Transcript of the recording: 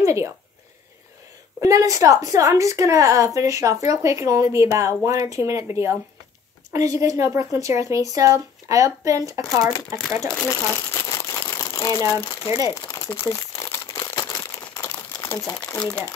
Video. And then it stopped. So I'm just gonna finish it off real quick. It'll only be about a 1 or 2 minute video. And as you guys know, Brooklyn's here with me. So I opened a card. I forgot to open a card. And here it is. It's this. One sec. I need to.